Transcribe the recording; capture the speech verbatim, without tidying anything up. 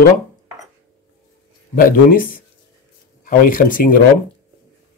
بقدونس حوالي خمسين جرام.